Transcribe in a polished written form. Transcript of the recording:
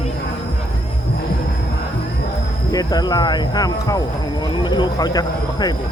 เขตอันตรายห้ามเข้าทางโน้นไม่รู้เขาจะให้บุก